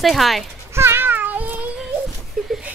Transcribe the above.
Say hi. Hi.